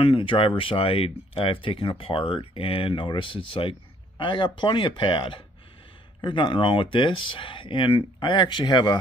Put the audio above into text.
The driver's side I've taken apart and notice it's like I got plenty of pad. There's nothing wrong with this. And I actually have a